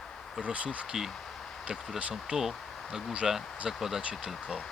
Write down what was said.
Rosówki, te, które są tu na górze, zakładacie tylko